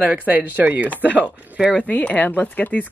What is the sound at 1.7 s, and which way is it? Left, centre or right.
Speech, left.